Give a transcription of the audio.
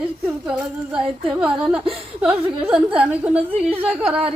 School কলেজে যাইতে পারে না, অসুখের আমি কোনো চিকিৎসা করার।